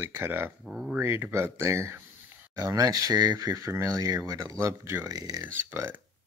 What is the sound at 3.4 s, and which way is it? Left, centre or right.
Speech, right.